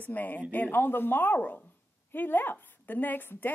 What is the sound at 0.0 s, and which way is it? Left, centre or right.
Speech, left.